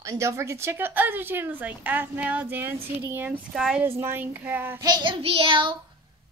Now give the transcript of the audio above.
And don't forget to check out other channels like Aphmau, Dan TDM, Sky Does Minecraft, Peyton VL.